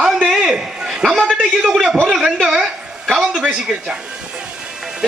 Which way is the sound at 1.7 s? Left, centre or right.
Centre.